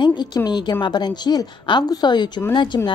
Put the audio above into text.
2021-yil avgust oyi uchun munajjimlar.